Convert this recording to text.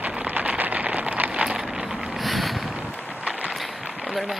오늘만.